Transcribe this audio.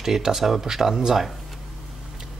Steht, dass er bestanden sei.